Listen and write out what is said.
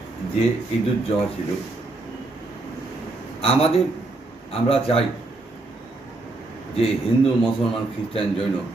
যে ঈদুজ্জোহা ছিল আমাদের, আমরা চাই যে হিন্দু, মুসলমান, খ্রিস্টান, জৈন।